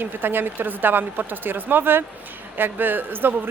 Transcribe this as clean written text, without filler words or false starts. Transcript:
Pytaniami, które zadała mi podczas tej rozmowy. Jakby znowu.